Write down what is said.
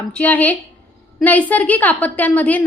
आमची आहे. नैसर्गिक आपत्त्यांमध्ये.